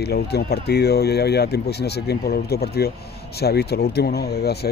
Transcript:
Y los últimos partidos, yo ya había tiempo diciendo hace tiempo, los últimos partidos se ha visto, lo último no, desde hace